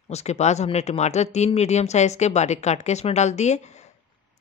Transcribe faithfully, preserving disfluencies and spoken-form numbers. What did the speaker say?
उसके बाद हमने टमाटर तीन मीडियम साइज़ के बारीक काट के इसमें डाल दिए।